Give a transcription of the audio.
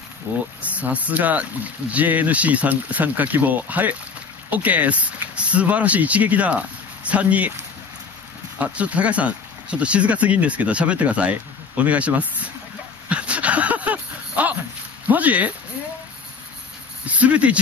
お、さすが JNC 参加希望。はい、OK です。素晴らしい一撃だ。3、2。あ、ちょっと高橋さん、ちょっと静かすぎんですけど、喋ってください。お願いします。あ、マジ？すべて一